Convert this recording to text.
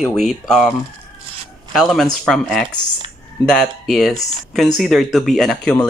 Elements from X that is considered to be an accumulative.